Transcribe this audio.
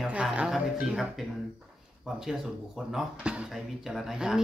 นวทางนะครับ FC ครับ เป็นความเชื่อส่วนบุคคลเนาะ ต้องใช้วิจารณญาณ